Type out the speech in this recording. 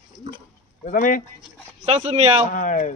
为什么？30秒。哎。